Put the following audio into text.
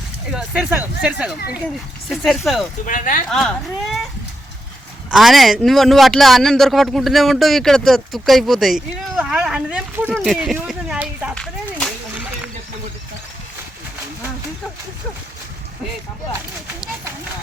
ఇగో సరిసగం సరిసగం ఇంకేంది సరిసగం. ఆనే నువ్వు అట్లా అన్నం దొరకబట్టుకుంటూనే ఉంటావు, ఇక్కడ తుక్కు అయిపోతాయి. నేను అన్నదెంపుకుంటున్నా. ఇటు వస్తలే నేను. తీసుకో తీసుకో.